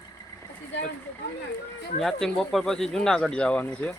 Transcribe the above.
ત્યાંથી બપોર પછી જુનાગઢ જવાનું છે.